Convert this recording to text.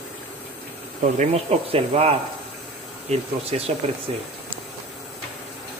Podremos observar el proceso per se.